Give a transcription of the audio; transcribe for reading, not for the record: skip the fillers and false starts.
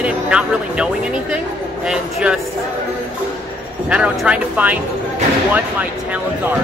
And not really knowing anything and just, I don't know, trying to find what my talents are.